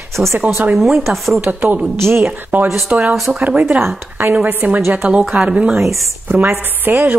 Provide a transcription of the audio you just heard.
Se você consome muita fruta todo dia, pode estourar o seu carboidrato. Aí não vai ser uma dieta low carb mais. Por mais que seja